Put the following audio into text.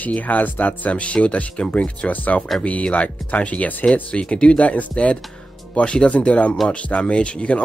She has that shield that she can bring to herself every like time she gets hit, so you can do that instead, but she doesn't do that much damage. You can